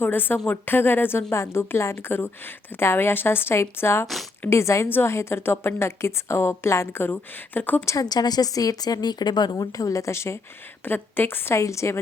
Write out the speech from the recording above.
थोडंसं मोठं घर अजून बांधू, प्लॅन करू, तर त्यावेळी अशाच टाईपचा डिझाईन जो आहे तर तो आपण नक्कीच प्लॅन करू. तर खूप छान छान असे सीट्स यांनी इकडे बनवून ठेवलेत असे प्रत्येक स्टाईलचे.